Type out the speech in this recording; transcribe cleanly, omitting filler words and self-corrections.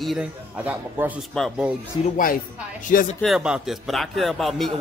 Eating. I got my Brussels sprout bowl. You see the wife. She doesn't care about this, but I care about meeting.